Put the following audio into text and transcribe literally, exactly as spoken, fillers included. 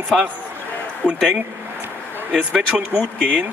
Einfach und denkt, es wird schon gut gehen.